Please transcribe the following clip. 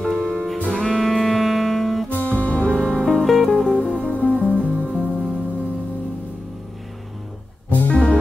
(no speech)